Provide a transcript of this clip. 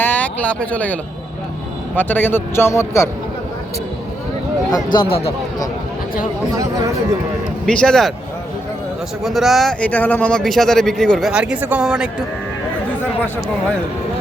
এক লাফে চলে গেল। বাচ্চাটা কিন্তু চমৎকার। যান যান যান। 20,000। দর্শক বন্ধুরা, এটা হলো মামা 20,000-এ বিক্রি করবে। আর কিছু কম হবে না একটু? 2-4-500 কম হয়।